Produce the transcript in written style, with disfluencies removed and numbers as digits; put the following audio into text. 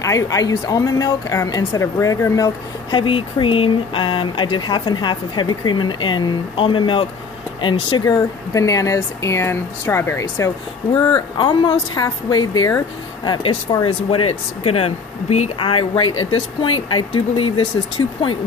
I used almond milk instead of regular milk, heavy cream. I did half and half of heavy cream and almond milk, and sugar, bananas, and strawberries. So we're almost halfway there as far as what it's gonna be. Right at this point, I do believe this is 2.1.